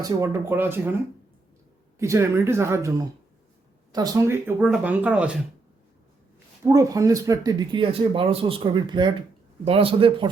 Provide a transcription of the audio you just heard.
আছে, ওয়ার্ডরোব করা আছে এখানে কিচেন অ্যামিনিটিস রাখার জন্য। তার সঙ্গে উপরে একটা বাংকারও আছে। পুরো ফার্নিশ ফ্ল্যাটটি বিক্রি আছে, 1200 square feet flat, বারাসাতে।